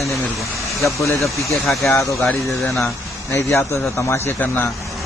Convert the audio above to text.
मेरे को जब बोले जब पीके खा के आया तो गाड़ी दे देना, नहीं दिया तो ऐसा तमाशे करना।